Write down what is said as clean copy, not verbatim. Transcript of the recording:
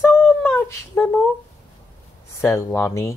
So much, Limo, said Lonnie.